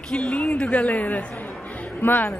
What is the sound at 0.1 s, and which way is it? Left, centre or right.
A woman's voice, left.